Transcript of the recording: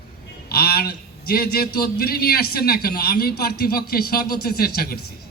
আর যে যে তদবিরই নিয়ে আসছেন না কেন, আমি প্রার্থীপক্ষে সর্বোচ্চ চেষ্টা করছি।